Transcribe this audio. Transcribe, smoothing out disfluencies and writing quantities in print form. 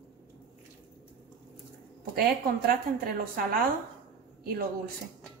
Porque es el contraste entre lo salado y lo dulce.